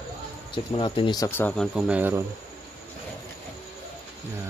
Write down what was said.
Check mo natin yung saksakan kung meron. Yan.